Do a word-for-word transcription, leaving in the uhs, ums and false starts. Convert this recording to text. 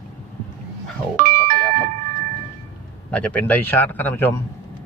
โอ้เข้าไปแล้วครับ น่าจะเป็นไดชาร์จครับท่านผู้ชม